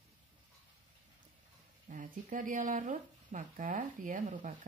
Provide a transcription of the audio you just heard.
Nah, jika dia larut, maka dia merupakan